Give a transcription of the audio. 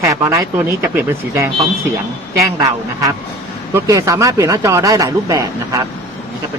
แถบอะไรตัวนี้จะเปลี่ยนเป็นสีแดงพร้อมเสียงแจ้งเรานะครับ ตัวเกจสามารถเปลี่ยนหน้าจอได้หลายรูปแบบนะครับนี่ก็เป็น